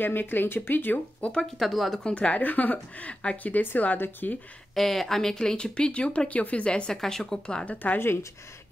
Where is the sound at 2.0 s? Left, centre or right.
Centre.